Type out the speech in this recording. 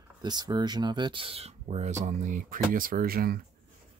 This version of it, whereas on the previous version,